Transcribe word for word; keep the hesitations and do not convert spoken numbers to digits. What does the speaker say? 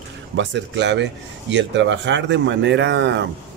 Va a ser clave, y el trabajar de manera